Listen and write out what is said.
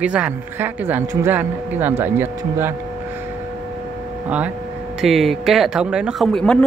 Cái dàn khác, cái dàn trung gian, cái dàn giải nhiệt trung gian. Đấy. Thì cái hệ thống đấy nó không bị mất nước.